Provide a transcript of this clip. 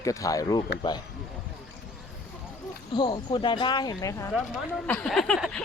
ก็ถ่ายรูปกันไป โอ้โหคุณดาด้าเห็นไหมคะ